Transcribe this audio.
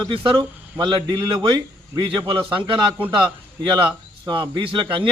ఇస్తారు. మళ్ళీ ఢిల్లీలో పోయి బీజేపీలో సంఖ నాకుండా ఇలా బీసీలకు అన్యాయం.